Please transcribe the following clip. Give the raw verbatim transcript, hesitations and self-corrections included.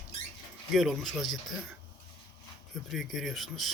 Göl olmuş vaziyette. Köprüyü görüyorsunuz.